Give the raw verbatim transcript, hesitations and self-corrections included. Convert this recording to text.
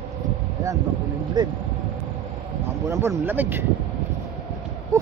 Ayan, makulimlim. Ambon-ambon, lamig.